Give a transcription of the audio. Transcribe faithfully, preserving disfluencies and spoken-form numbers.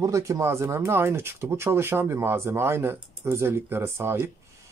Buradaki malzememle aynı çıktı. Bu çalışan bir malzeme. Aynı özelliklere sahip.